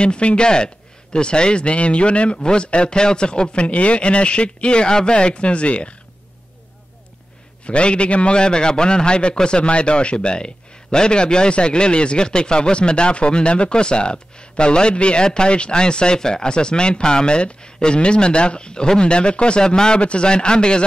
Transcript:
פון גט, דאס הייסט די ענינים וואס ער טיילט זיך אפ פון איר און ער שיקט איר אוועק פון זיך. פרעגט די גמרא ורבנן האי וכתב מאי דרשי ביה. לויט רבי יוסי הגלילי איז ריכטיג פארוואס מען דארף האבן דעם וכתב, ווייל לויט ווי ער טייטשט איין ספר אז עס מיינט פארמעט, איז מוז מען דאך האבן דעם וכתב מרבה צו זיין אנדערע.